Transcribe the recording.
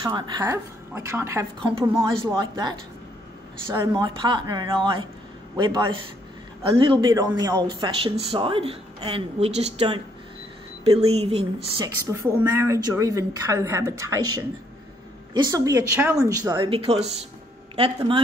I can't have compromise like that. So my partner and I, we're both a little bit on the old-fashioned side, and we just don't believe in sex before marriage or even cohabitation. This will be a challenge though, because at the moment